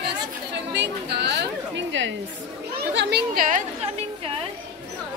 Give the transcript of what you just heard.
Flamingo. Mingos. I've got a mingo. I've got a mingo.